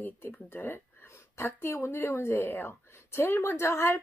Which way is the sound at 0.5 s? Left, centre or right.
Left.